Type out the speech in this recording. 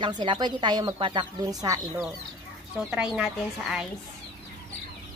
Lang sila, pwede tayo magpatak dun sa ilong. So, try natin sa eyes.